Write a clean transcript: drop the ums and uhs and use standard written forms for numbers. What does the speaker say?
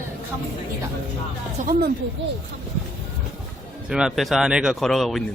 가면 됩니다. 저것만 보고 가면 지금 앞에서 아내가 걸어가고 있는데.